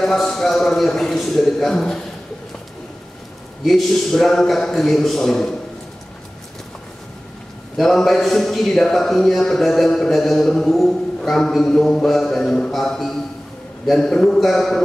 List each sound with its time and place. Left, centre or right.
0.0 s speech: centre
3.6 s a man's voice: centre
7.7 s speech: centre